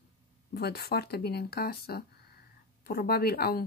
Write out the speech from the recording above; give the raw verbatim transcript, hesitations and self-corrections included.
Văd foarte bine în casă. Probabil au un